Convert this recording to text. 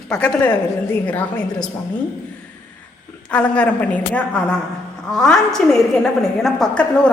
பக்கத்தில் அவர் வந்து எங்கள் ராகவேந்திர சுவாமி அலங்காரம் பண்ணியிருக்கேன். ஆனால் ஆஞ்சநேயருக்கு என்ன பண்ணியிருக்கேன்னா, பக்கத்தில் ஒரு